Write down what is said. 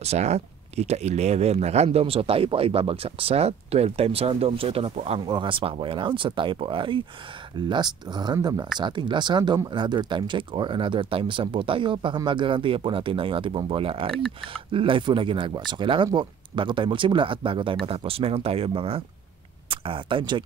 Sa ika-11 na random. So tayo po ay babagsak sa 12 times random. So ito na po ang oras para po i-announce. So tayo po ay last random na. Sa ating last random, another time check or another timestamp po tayo para magarantiya po natin na yung ating pong bola ay live po na ginagawa. So kailangan po, bago tayo magsimula at bago tayo matapos, meron tayo mga time check.